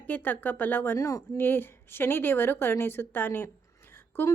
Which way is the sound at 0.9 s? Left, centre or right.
Left.